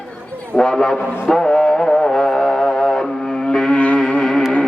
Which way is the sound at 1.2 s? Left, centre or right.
Centre.